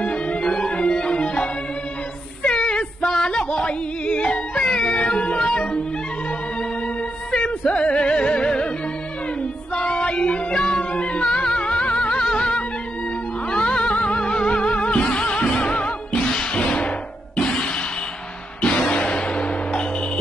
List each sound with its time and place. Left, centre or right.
0.0 s music: left
2.5 s a sound: centre
3.2 s music: left
3.6 s yodeling: left
4.6 s music: centre
7.4 s music: left
9.8 s child singing: left
11.2 s music: centre
13.5 s music: left
16.5 s a sound: left
17.4 s a sound: centre
18.6 s music: left